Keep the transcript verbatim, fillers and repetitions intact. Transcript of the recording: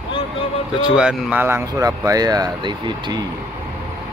Tujuan Malang Surabaya T V D.